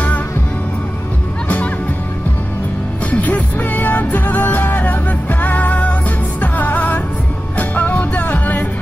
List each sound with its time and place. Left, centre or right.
3.1 s music: left